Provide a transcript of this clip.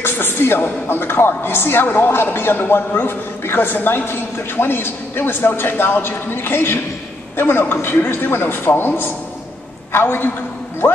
The steel on the car. Do you see how it all had to be under one roof? Because in 1920s, there was no technology of communication. There were no computers, there were no phones. How would you run?